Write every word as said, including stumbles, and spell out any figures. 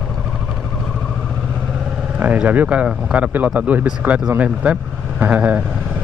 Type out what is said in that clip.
Aí, já viu o cara, o cara pilota duas bicicletas ao mesmo tempo?